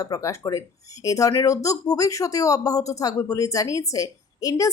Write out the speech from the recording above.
প্রকাশ করেন। এই ধরনের উদ্যোগ ভবিষ্যতেও অব্যাহত থাকবে বলে জানিয়েছে ইন্ডাস।